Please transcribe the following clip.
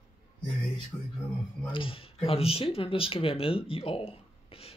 Jeg ved sgu ikke, hvor mange. Har du set, hvem der skal være med i år?